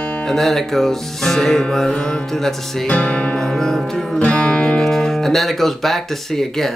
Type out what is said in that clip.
And then it goes, save my love through, that's a C, my love through loneliness. And then it goes back to C again.